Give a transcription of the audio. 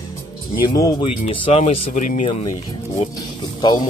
Не новый, не самый современный. Вот талмуд.